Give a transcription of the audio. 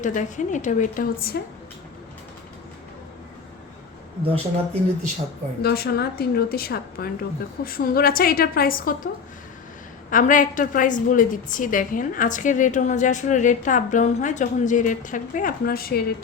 এটা দেখেন, এটা ওয়েটটা হচ্ছে 10 আনা 3 রতি 7 পয়েন্ট। 10 আনা 3 রতি 7 পয়েন্ট। ওকে, খুব সুন্দর। আচ্ছা, এটার প্রাইস কত? আমরা একটা প্রাইস বলে দিচ্ছি। দেখেন, আজকের রেট অনুযায়ী আসলে রেটটা আপ ডাউন হয়, যখন যে রেট থাকবে আপনার সেই রেট।